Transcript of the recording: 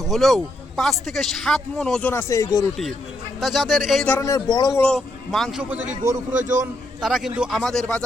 হলেও 5 থেকে 7 মণ ওজন আছে এই গরুটির। তা যাদের এই ধরনের বড় বড় মাংস উপযোগী গরু প্রয়োজন, তারা কিন্তু আমাদের বাজার।